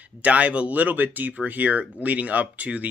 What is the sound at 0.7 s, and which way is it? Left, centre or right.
Speech, right.